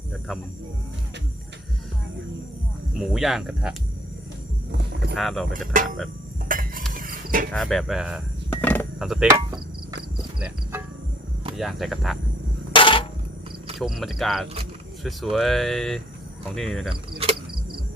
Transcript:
จะทำ หมูย่างกระทะ กระทะเราเป็นกระทะแบบ ทำสเต็ก เนี่ย ย่างใส่กระทะ ชมบรรยากาศ สวยๆของที่นี่ด้วยกัน